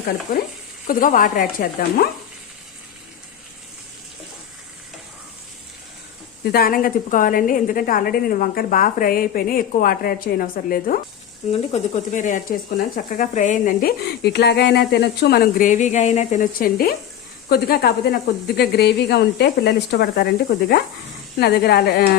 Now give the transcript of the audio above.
కలుపుకొని కొద్దిగా water add చేద్దాము. నిదానంగా తిప్పుకోవాలండి, ఎందుకంటే ఆల్రెడీ నేను వంకాయలు బాగా ఫ్రై అయిపోయినాయి, ఎక్కువ వాటర్ యాడ్ చేయని అవసరం లేదు. ఎందుకంటే కొద్ది కొత్తిమీర యాడ్ చేసుకున్నాను. చక్కగా ఫ్రై అయిందండి. ఇట్లాగైనా తినొచ్చు, మనం గ్రేవీగా అయినా తినొచ్చండి. కొద్దిగా కాకపోతే నాకు కొద్దిగా గ్రేవీగా ఉంటే పిల్లలు ఇష్టపడతారండి. కొద్దిగా నా దగ్గర.